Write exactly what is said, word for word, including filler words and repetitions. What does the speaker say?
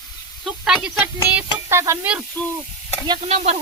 सुकटाची चटणी, सुकटाचा मिरचू एक नंबर.